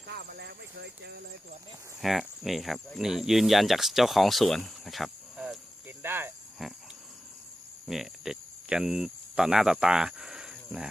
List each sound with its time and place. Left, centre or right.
2.0 s speech: centre
6.0 s speech: right
6.6 s a sound: centre
7.9 s speech: centre
9.7 s cricket: centre